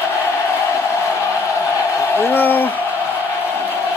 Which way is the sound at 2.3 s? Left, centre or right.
Left.